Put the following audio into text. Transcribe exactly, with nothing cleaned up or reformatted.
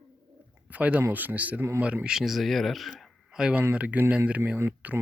Faydam olsun istedim. Umarım işinize yarar. Hayvanları günlendirmeyi unutturmayın.